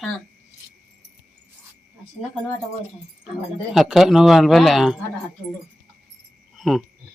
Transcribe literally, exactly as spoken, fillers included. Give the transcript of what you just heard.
చిన్న కనువాట పోతాయి. అక్క నువ్వు అనలే. అటు అటుండు.